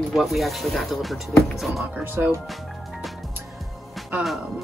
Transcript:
What we actually got delivered to the Amazon locker. So,